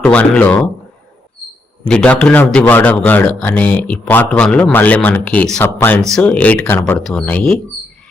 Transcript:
1లో the doctrine of the word of God అనే ఈ part 1లో మళ్ళీ మనకి సబ్ పాయింట్స్ 8 కనపడుతూ ఉన్నాయి.